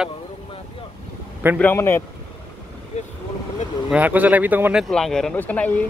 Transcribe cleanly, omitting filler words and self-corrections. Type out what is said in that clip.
Urung mati kok. Ben pirang menit? Wis 8 menit lho. Nah, aku seleh 7 menit pelanggaran wis kena kuwi.